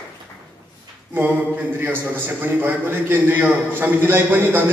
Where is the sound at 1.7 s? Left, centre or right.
Right.